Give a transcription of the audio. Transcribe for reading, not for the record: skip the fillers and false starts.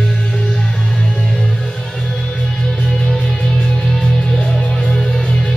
(no speech)